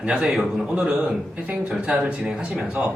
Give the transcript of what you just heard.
안녕하세요 여러분. 오늘은 회생 절차를 진행하시면서